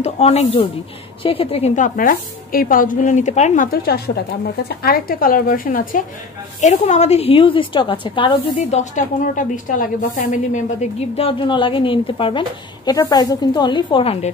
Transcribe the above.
অনেক জরুরি, সেক্ষেত্রে কিন্তু আপনারা এই পাউচগুলো নিতে পারেন মাত্র 400 টাকা। আমার কাছে আরেকটা কালার ভার্সন আছে, এরকম আমাদের হিউজ স্টক আছে। কারো যদি 10টা 15টা 20টা লাগে বা ফ্যামিলি মেম্বারদের গিফট দেওয়ার জন্য লাগে, নিয়ে নিতে পারবেন। এটার প্রাইসও কিন্তু অনলি 400।